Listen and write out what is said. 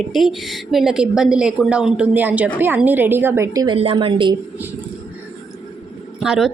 పెట్టి వీళ్ళకి ఇబ్బంది లేకుండా ఉంటుంది అని చెప్పి అన్నీ రెడీగా పెట్టి వెళ్ళామండి. ఆ రోజు.